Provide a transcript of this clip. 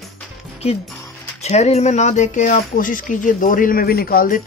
कि 6 रील में ना दे के आप कोशिश कीजिए 2 रील में भी निकाल दे।